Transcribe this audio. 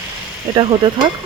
এটা হতে থাক।